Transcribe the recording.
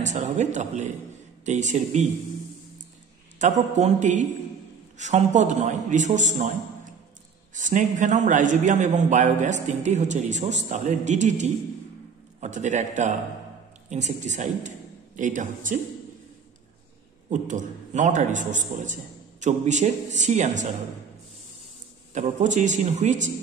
Answer হবে তাহলে 23-এর B. তারপর কোনটি সম্পদ নয়, রিসোর্স নয়? Snake venom, rhizobium এবং বায়োগ্যাস তিনটেই হচ্ছে রিসোর্স। তাহলে ডিডিটি, অর্থাৎ এটা একটা ইনসেকটিসাইড, এইটা হচ্ছে উত্তর, not a resource বলেছে। 24-এর সি অ্যান্সার হবে। তারপর 25, ইন which